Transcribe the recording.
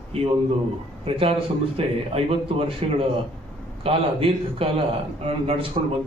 ಈ ಒಂದು ಪ್ರಚಾರ ಸಂಸ್ಥೆ 50 ವರ್ಷಗಳ ಕಾಲ, ದೀರ್ಘಕಾಲ ನಡೆಸ್ಕೊಂಡು ಬಂದ.